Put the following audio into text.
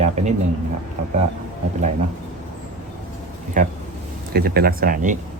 าวไปนิดนึงนะครับเราก็ไม่เป็นไรเนาะ นะครับ ก็จะเป็นลักษณะนี้